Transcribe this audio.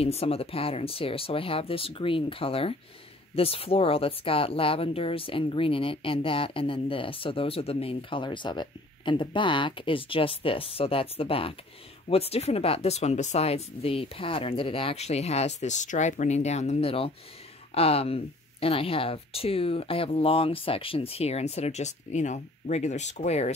In some of the patterns here. So I have this green color, this floral that's got lavenders and green in it, and that, and then this. So those are the main colors of it. And the back is just this. So that's the back. What's different about this one, besides the pattern, that it actually has this stripe running down the middle. And I have long sections here instead of just, you know, regular squares.